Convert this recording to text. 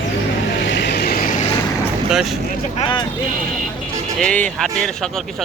তো এই হাটের সকল কৃষক।